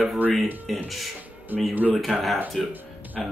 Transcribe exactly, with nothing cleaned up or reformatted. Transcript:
Every inch. I mean, you really kind of have to. And